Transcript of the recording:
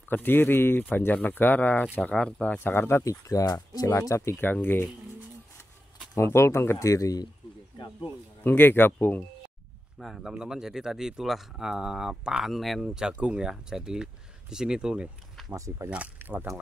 Kediri, Banjarnegara, Jakarta. Jakarta 3, Cilacap 3 nggih. Ngumpul teng Kediri. Nggih, gabung. Nah, teman-teman, jadi tadi itulah panen jagung ya. Jadi di sini tuh nih masih banyak ladang.